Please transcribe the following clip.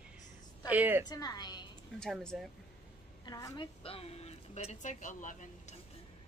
Starting tonight. What time is it? I don't have my phone, but it's like 11 something.